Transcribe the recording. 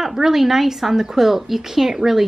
Really nice on the quilt. You can't really